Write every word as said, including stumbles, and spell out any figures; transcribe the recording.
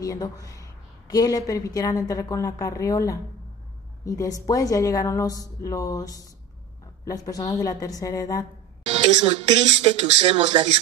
Pidiendo que le permitieran entrar con la carriola. Y después ya llegaron los, los, las personas de la tercera edad. Es muy triste que usemos la